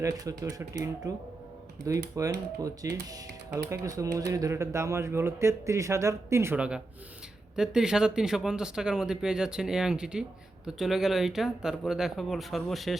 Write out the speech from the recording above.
164 into 2.25, হালকা কিছু মজুরি ধরে এটার দাম আসবে হলো 33,300 টাকা। 33,350 টাকার মধ্যে পেয়ে যাচ্ছেন এই আংটিটি। তো চলে গেল এইটা। তারপরে দেখাবো সর্বশেষ।